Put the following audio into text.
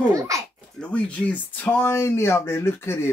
Cool. Luigi's tiny up there. Look at him.